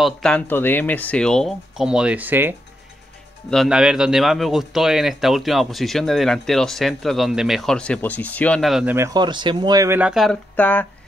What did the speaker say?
Tanto de MCO como de C. Donde, a ver, donde más me gustó en esta última posición de delantero centro, donde mejor se posiciona, donde mejor se mueve la carta.